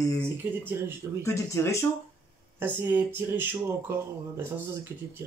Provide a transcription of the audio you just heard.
C'est que des petits réchauds. Oui. Que des petits réchauds. Là, c'est petits réchauds encore. Bah, de toute façon, c'est que des petits.